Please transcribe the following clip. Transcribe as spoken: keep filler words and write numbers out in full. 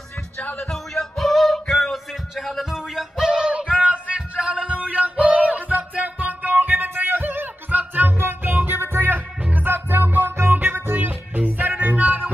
Hit you, hallelujah. Girls hit you, hallelujah. Girls hit you, hallelujah. 'Cause Uptown Funk gon' give it to you. 'Cause Uptown Funk gon' give it to you. 'Cause Uptown Funk gon' give it to you. Saturday night.